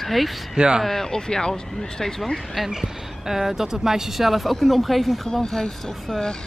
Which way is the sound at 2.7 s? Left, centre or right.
Centre.